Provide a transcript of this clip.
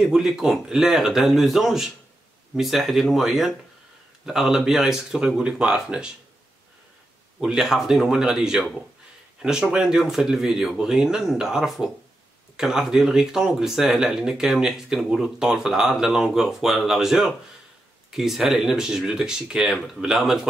يقول لكم l'aire d'un losange، مساحة ديال المعين، الأغلبية غيسكتوا غيقول لك ما عرفناش، واللي حافظين هما اللي غادي يجاوبوا. حنا شنو بغينا نديرو في هذا الفيديو؟ بغينا نعرفوا، كنعرف ديال ال rectangle ساهله علينا كاملين، حيت كنقولوا الطول في العرض، la longueur fois largeur، كيسهل علينا باش نجبدو داكشي كامل بلا ما نكون.